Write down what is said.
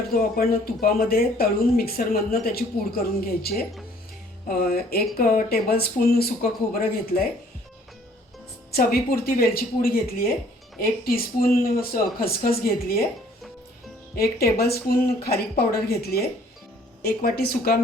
तो आपण तुपामध्ये तळून मिक्सरमधनं त्याची पूड करून घ्यायची आहे. 1 टेबलस्पून सुकं खोबरं घेतलं आहे, चवीपुरती वेलची पूड घेतली आहे, 1 टीस्पून खसखस घेतली आहे, 1 टेबलस्पून खारीक पावडर घेतली आहे, 1 वाटी सुका.